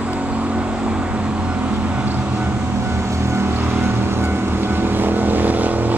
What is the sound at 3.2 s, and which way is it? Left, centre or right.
Vehicle, right.